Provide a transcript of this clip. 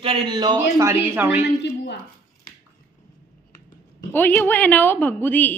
In law सारी की सारी। नमन की बुआ। ओ ये वो है ना, वो भग्गू दी।